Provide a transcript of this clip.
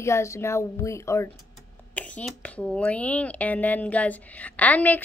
Guys, now we are keep playing, and then guys, and make